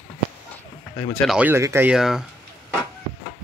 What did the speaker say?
Đây mình sẽ đổi lại cái cây.